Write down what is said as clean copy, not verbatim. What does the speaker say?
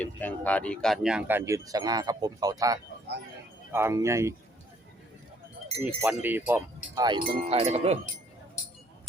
แข้งขาดีการย่างการยืนสง่าครับผมเขาท่า อ่างใหญ่ มีควันดีพร้อมถ่ายเมืองไทยนะครับเด้อ